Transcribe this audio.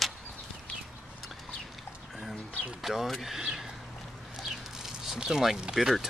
And poor dog. Something like bitter.